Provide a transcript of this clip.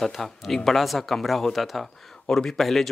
था, एक बड़ा सा कमरा होता था और भी पहले।